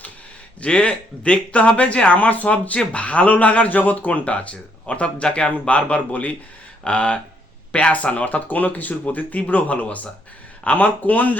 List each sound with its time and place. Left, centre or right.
0.6 s speech: left
4.9 s speech: left